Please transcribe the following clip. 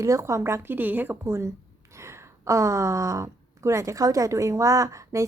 เลือกความรักที่ดีให้กับคุณ คุณอาจจะเข้าใจตัวเองว่าใน